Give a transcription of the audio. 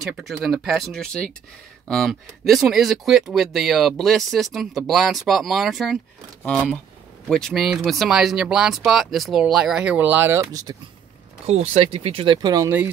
temperature than the passenger seat. This one is equipped with the BLIS system, the blind spot monitoring, which means when somebody's in your blind spot, this little light right here will light up. Just a cool safety feature they put on these.